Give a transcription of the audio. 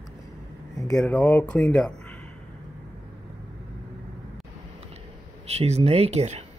And get it all cleaned up. She's naked.